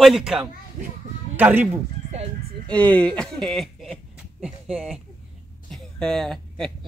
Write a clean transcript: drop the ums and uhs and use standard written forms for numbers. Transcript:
Welcome. Karibu. Asante.